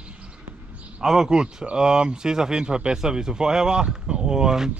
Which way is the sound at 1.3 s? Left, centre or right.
Right.